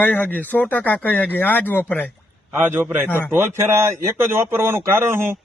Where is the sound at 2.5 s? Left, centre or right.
Right.